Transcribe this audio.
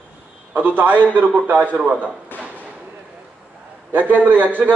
ಅದು ತಾಯಂದಿರು ಕೊಟ್ಟ ಆಶೀರ್ವಾದ. ಯಾಕೆಂದ್ರೆ ಯಕ್ಷಗಾನ.